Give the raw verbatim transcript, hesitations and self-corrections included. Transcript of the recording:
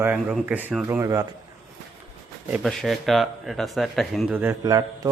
Drawing room, kitchen room. এবার এই পাশে একটা, এটা হচ্ছে একটা হিন্দুদের ফ্ল্যাট তো।